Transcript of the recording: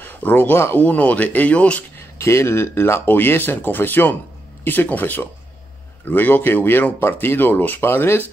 Rogó a uno de ellos que la oyese en confesión, y se confesó. Luego que hubieron partido los padres,